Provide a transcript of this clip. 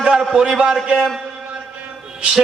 পরিবারকে।